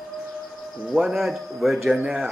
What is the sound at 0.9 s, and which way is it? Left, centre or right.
A man's voice, centre.